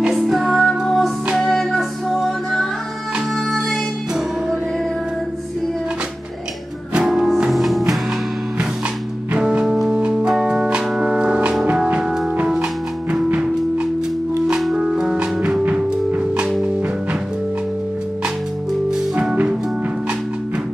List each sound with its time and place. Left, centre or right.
0.1 s music: centre
6.9 s music: centre
9.4 s music: centre
13.3 s music: centre
14.5 s music: centre
15.6 s music: right
16.3 s music: centre